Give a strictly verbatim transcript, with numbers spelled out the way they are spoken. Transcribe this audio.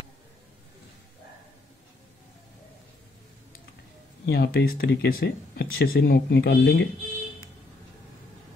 यहाँ पे इस तरीके से अच्छे से नोक निकाल लेंगे।